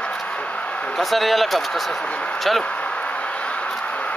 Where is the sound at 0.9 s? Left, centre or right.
Centre.